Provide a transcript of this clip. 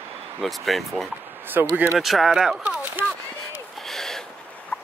Looks painful. So we're gonna try it out.